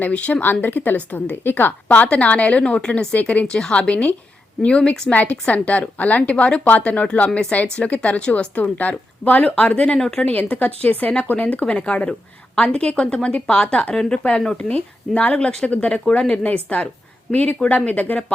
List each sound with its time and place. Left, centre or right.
0.0 s a woman's voice: left
1.9 s a woman's voice: left
10.0 s speech: centre
10.3 s a woman's voice: left